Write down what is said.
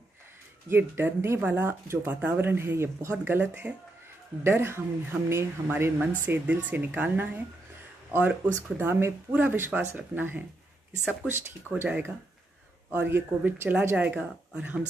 ये डरने वाला जो वातावरण है ये बहुत गलत है। डर हमने हमारे मन से, दिल से निकालना है और उस खुदा में पूरा विश्वास रखना है कि सब कुछ ठीक हो जाएगा और ये कोविड चला जाएगा और हम।